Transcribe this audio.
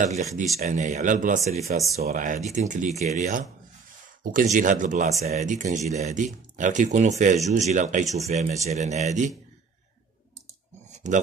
اللي خديت انايا على البلاصة اللي فيها الصورة هادي، كنكليكي عليها وكنجي لهاد البلاصة هادي، كنجي لهادي، راه كيكونوا فيها جوج. الا لقيتو فيها مثلا هادي.